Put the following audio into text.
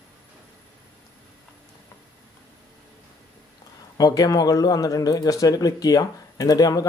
Okay, മുകളിൽ വന്നിട്ടുണ്ട്. Just അതിൽ ക്ലിക്ക് ചെയ്യാം. എന്നിട്ട് നമ്മൾ